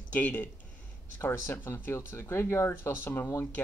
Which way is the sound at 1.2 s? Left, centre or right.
Left.